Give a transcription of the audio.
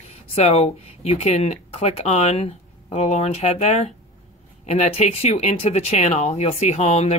So you can click on the little orange head there, and that takes you into the channel. You'll see home.